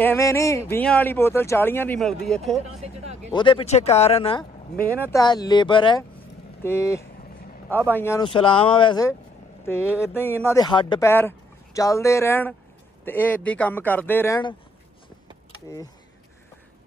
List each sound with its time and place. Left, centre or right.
0.0 s speech: centre
3.3 s speech: centre
15.7 s speech: centre